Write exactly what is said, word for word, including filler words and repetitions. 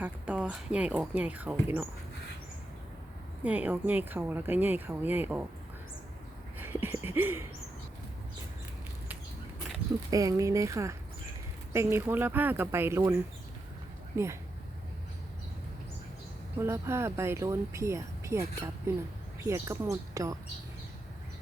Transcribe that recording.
ผักต่อใหญ่ออกใหญ่เข้าอยู่เนาะ ใหญ่ออกใหญ่เข้าแล้วก็ใหญ่เข้าใหญ่ออก แปลงนี้เลยค่ะ แปลงนี้โหระพากับใบโลน เนี่ย โหระพาใบโลนเพียเพียจับอยู่นั่นเพียกับมดเจาะ